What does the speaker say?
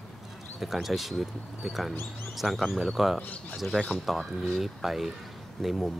ในการใช้ชีวิตในการสร้างกล้ามเนื้อแล้วก็อาจจะได้คำตอบนี้ไปในมุม